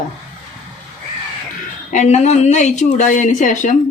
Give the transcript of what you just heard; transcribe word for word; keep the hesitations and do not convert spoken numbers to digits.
എണ്ണ നന്നായി ചൂടായതിന് ശേഷം.